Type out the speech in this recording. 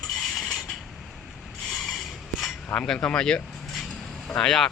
ถามกันเข้ามาเยอะ หายาก